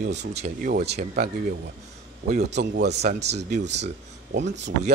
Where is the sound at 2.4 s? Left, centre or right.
Right.